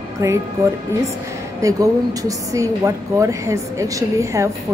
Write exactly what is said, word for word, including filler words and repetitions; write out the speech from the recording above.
Great God is. They're going to see what God has actually have for.